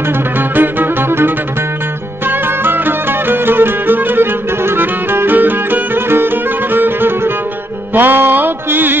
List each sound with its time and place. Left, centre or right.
0.4 s music: right